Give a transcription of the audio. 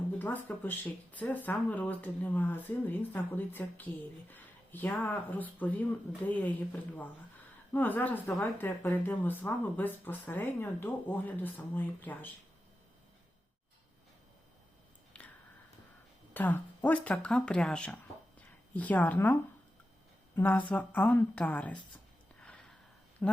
Будь ласка, пишіть. Це саме роздрібний магазин, він знаходиться в Києві. Я розповім, де я її придбала. Ну, а зараз давайте перейдемо з вами безпосередньо до огляду самої пряжі. Так, ось така пряжа. Ярна, назва Антарес.